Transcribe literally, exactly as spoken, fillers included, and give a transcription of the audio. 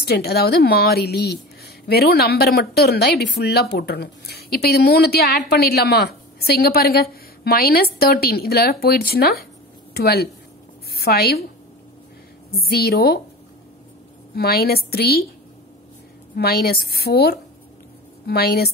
அதாவது மாறிலி. வெறும் நம்பர் மட்டும் இருந்தா இப்படி ஃபுல்லா போட்டுறணும். இப்போ இது மூணுத்தையும் ஆட் பண்ணிடலாமா? ஸோ இங்க பாருங்க, மைனஸ் தேர்ட்டீன் இதுல போயிடுச்சுன்னா twelve, five zero minus three minus four minus.